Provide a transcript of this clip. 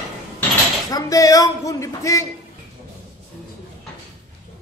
3대0 군 리프팅.